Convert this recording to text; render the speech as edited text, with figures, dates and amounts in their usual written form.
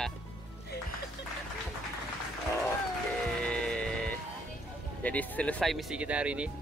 Oke. Jadi selesai misi kita hari ini.